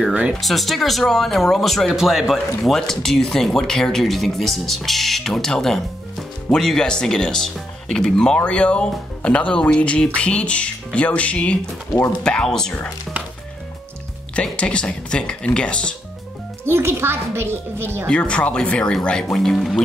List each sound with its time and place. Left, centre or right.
0.4 s speech: centre
14.3 s speech: centre
16.6 s a child's voice: right
18.0 s speech: centre